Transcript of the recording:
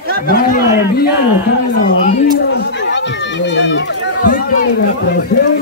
Baje la bombilla, la la bombilla, quítale la presión.